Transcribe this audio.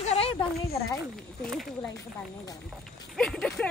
गर है, बाङ्गै गर है, त्यो युट्युबको लागि त बाङ्गै गर।